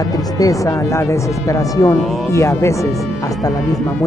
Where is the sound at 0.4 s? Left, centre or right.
Left.